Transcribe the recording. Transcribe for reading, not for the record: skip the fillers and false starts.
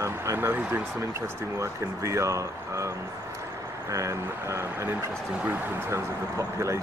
I know he's doing some interesting work in VR and an interesting group in terms of the population.